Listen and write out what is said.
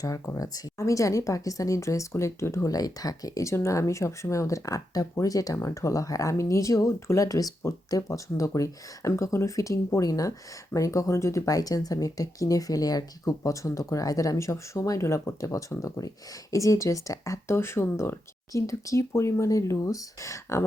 করেছি। আমি জানি পাকিস্তানি ড্রেসগুলো একটু ঢোলাই থাকে, এই জন্য আমি সবসময় ওদের আটটা পরি যেটা আমার ঢোলা হয়। আমি নিজেও ঢোলা ড্রেস পরতে পছন্দ করি। আমি কখনো ফিটিং পরি না, মানে কখনো যদি বাই চান্স আমি একটা কিনে ফেলে আর কি খুব পছন্দ করি, আইদার আমি সব সময় ঢোলা পরতে পছন্দ করি। এই যে এই ড্রেসটা এত সুন্দর, কিন্তু কি পরিমাণে লুজ। আমার।